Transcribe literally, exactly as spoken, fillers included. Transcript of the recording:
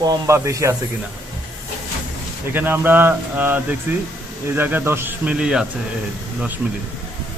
কম বা বেশি আছে কিনা। এখানে আমরা দেখছি এই জায়গায় দশ মিলি আছে, দশ মিলি।